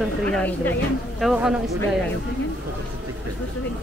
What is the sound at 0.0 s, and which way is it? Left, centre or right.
A woman's voice, centre.